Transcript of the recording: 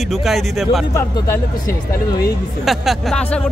ঢুকাই দিতে পারতো, তাহলে তো শেষ, তাহলে তো হয়েই গেছিল। আশা।